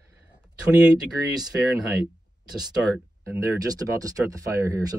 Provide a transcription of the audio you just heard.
28 degrees Fahrenheit to start, and they're just about to start the fire here. So